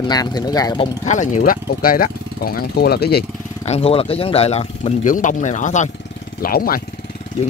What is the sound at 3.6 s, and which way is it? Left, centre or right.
Speech, left.